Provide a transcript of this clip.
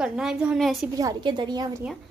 करना है। तो हमने ऐसी बिछा रखी है दरियाँ वरियाँ।